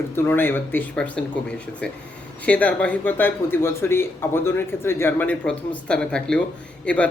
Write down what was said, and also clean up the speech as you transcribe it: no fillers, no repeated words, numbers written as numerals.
তুলনায় এবার 23% কমে এসেছে। সে ধারাবাহিকতায় প্রতি বছরই আবেদনের ক্ষেত্রে জার্মানির প্রথম স্থানে থাকলেও এবার